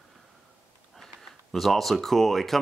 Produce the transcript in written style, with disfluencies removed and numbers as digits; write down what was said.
It was also cool. It comes